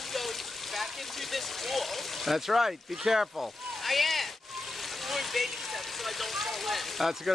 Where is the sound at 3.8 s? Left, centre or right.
Centre.